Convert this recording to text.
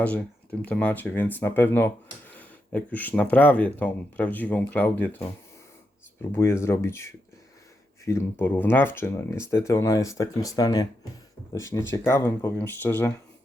W tym temacie, więc na pewno jak już naprawię tą prawdziwą Klaudię, to spróbuję zrobić film porównawczy. No niestety ona jest w takim stanie dość nieciekawym, powiem szczerze.